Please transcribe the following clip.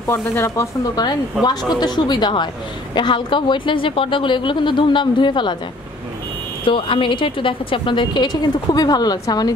পর্দা যারা পছন্দ করেন, ওয়াশ করতে সুবিধা হয়। এই হালকা ওয়েটলেস যে পর্দাগুলো, এগুলো কিন্তু ধুমধাম ধুয়ে ফেলা যায়। তো আমি এটা একটু দেখাচ্ছি আপনাদেরকে, এটা কিন্তু খুবই ভালো লাগছে আমার।